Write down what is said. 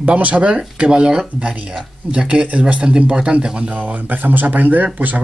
Vamos a ver qué valor daría, ya que es bastante importante cuando empezamos a aprender, pues saber.